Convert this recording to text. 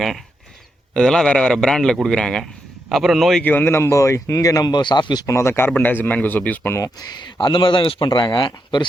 இதெல்லாம் வேறு வேறு பிராண்டில் கொடுக்குறாங்க. அப்புறம் நோய்க்கு வந்து நம்ம இங்கே நம்ம சாஃப் யூஸ் பண்ணுவோம், அதான் carbon dioxide mango soap use பண்ணுவோம். அந்த மாதிரி தான் யூஸ் பண்ணுறாங்க. பெருசு.